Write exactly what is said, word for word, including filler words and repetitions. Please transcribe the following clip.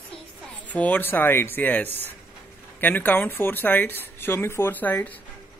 Four sides, yes. Can you count four sides? Show me four sides.